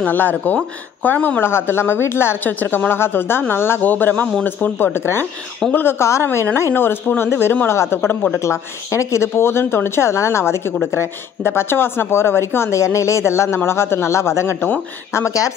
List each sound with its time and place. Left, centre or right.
0.0 s a woman's voice: left